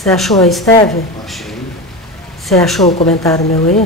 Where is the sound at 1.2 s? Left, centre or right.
Centre.